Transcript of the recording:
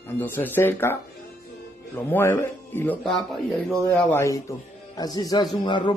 Cuando se seca, lo mueve y lo tapa y ahí lo deja bajito. Así se hace un arroz.